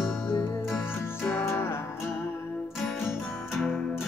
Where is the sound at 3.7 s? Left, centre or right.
Centre.